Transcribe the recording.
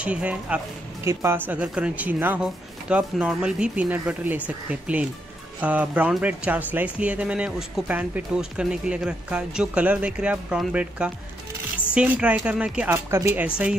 है। आपके पास अगर क्रंची ना हो तो आप नॉर्मल भी पीनट बटर ले सकते हैं, plane. Brown bread 4 slice लिए थे मैंने, उसको पैन पे टोस्ट करने के लिए रखा। जो कलर देख रहे हैं आप ब्राउन ब्रेड का, सेम ट्राई करना कि आपका भी ऐसा ही।